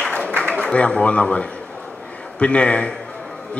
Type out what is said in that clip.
അറിയാൻ പോകുന്ന പോലെ. പിന്നെ.